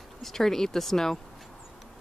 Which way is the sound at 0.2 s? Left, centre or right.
Centre.